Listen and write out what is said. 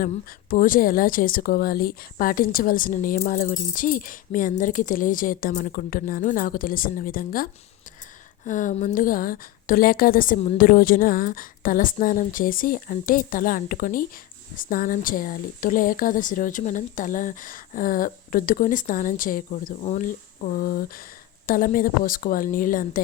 పూజ ఎలా చేసుకోవాలి, పాటించవలసిన నియమాల గురించి మీ అందరికీ తెలియజేద్దాం అనుకుంటున్నాను నాకు తెలిసిన విధంగా. ముందుగా తొలి ఏకాదశి ముందు రోజున తల స్నానం చేసి, అంటే తల అంటుకొని స్నానం చేయాలి. తొలి ఏకాదశి రోజు మనం తల రుద్దుకొని స్నానం చేయకూడదు. ఓన్లీ తల మీద పోసుకోవాలి నీళ్ళు అంతే.